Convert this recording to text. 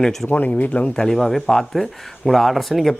வச்சுருக்கோம். நீங்கள் வீட்டில் வந்து தெளிவாகவே பார்த்து உங்களோட ஆர்டர்ஸை நீங்கள்.